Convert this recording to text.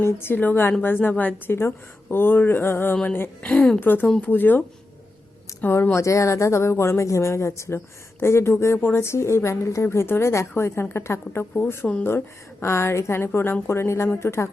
নিচ্ছিল, গান বাজনা বাজছিল। ওর মানে প্রথম পুজো, ওর মজাই আলাদা, তবে গরমে ঘেমেও যাচ্ছিলো। তো এই যে ঢুকে পড়েছি এই প্যান্ডেলটার ভেতরে, দেখো এখানকার ঠাকুরটা খুব সুন্দর। আর এখানে প্রণাম করে নিলাম একটু ঠাকুর।